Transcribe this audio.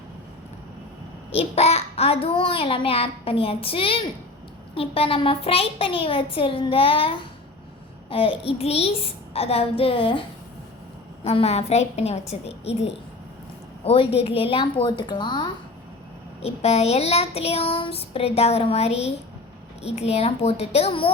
இப்போ அதுவும் எல்லாமே ஆட் பண்ணியாச்சு. இப்போ நம்ம ஃப்ரை பண்ணி வச்சுருந்த இட்லிஸ், அதாவது நம்ம ஃப்ரை பண்ணி வச்சது இட்லி, ஓல்டு இட்லி எல்லாம் போட்டுக்கலாம். இப்போ எல்லாத்துலேயும் ஸ்ப்ரெட் ஆகிற மாதிரி இட்லியெல்லாம் போட்டுட்டு.